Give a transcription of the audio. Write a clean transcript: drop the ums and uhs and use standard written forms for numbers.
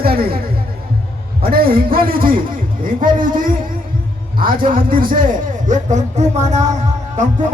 અને હિંગોલીજી આ જે મંદિર છે એ કંકુમાના.